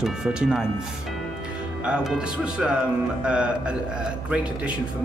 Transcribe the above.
39th. Well, this was a great addition for